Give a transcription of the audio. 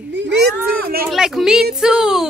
Me too. Like me too.